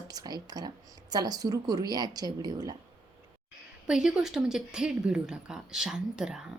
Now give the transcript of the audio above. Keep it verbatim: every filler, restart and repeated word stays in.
Subscribe करा. चला सुरू करूया आजच्या व्हिडिओला. पहिली गोष्ट म्हणजे थेट भिडू नका, शांत राहा.